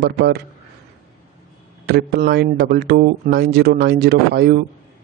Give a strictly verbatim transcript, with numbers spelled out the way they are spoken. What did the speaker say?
पर triple nine double two nine zero nine zero five.